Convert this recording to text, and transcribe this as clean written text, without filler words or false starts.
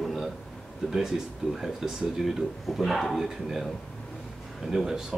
The best is to have the surgery to open up the ear canal, and then we have some.